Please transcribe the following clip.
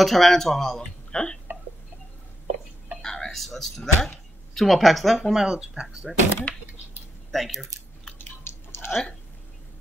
Tyranitar Holo. Okay. Alright, so let's do that. Two more packs left. What are my other two packs? Thank you. Alright.